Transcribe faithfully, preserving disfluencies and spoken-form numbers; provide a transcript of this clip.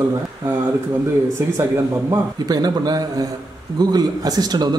சொல்கிறேன். அதுக்கு வந்து செவி சாக்கி தான் பார்ப்போமா. இப்போ என்ன பண்ண, கூகுள் அசிஸ்டண்ட்டை வந்து.